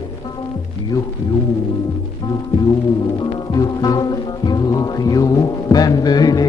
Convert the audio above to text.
Yuh yuh, yuh yuh, yuh yuh, yuh yuh, ben böyle.